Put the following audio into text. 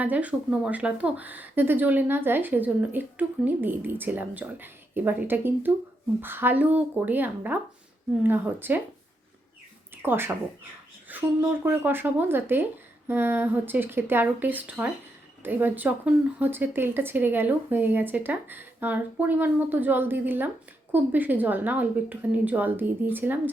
যায়, শুকনো মশলা তো যাতে জ্বলে না যায় সেজন্য একটুখানি দিয়ে দিয়েছিলাম জল। এবার এটা কিন্তু ভালো করে আমরা হচ্ছে কষাবো, সুন্দর করে কষাবো যাতে হচ্ছে খেতে আরও টেস্ট হয়। তো এবার যখন হচ্ছে তেলটা ছেড়ে গেল, হয়ে গেছে এটা, আর পরিমাণ মতো জল দিয়ে দিলাম, খুব বেশি জল না, অল্প একটুখানি জল দিয়ে দিয়েছিলাম।